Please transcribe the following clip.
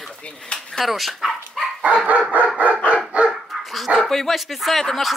Хорош. Что, поймать шпица — это наша